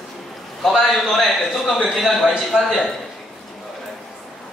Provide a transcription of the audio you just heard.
Có ba yếu tố này để giúp công việc kinh doanh của anh chị phát triển.